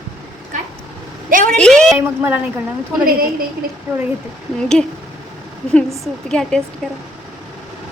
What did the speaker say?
काय? नाही, मग मला नाही कळणार, मी थोडं घेते. इकडे. एवढं घेते. घे, सूप घ्या, टेस्ट करा.